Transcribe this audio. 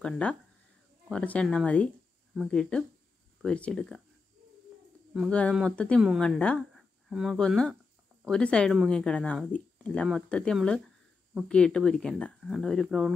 കണ്ട കുറച്ച് എണ്ണ മതി, നമുക്കിട്ട് പൊരിച്ചെടുക്കാം. നമുക്ക് അത് മൊത്തത്തിൽ മുങ്ങണ്ട, നമുക്കൊന്ന് ഒരു സൈഡ് മുങ്ങിക്കിടന്നാൽ മതി. എല്ലാം മൊത്തത്തിൽ നമ്മൾ മുക്കിയിട്ട് പൊരിക്കണ്ട. അതുകൊണ്ട് ഒരു ബ്രൗൺ.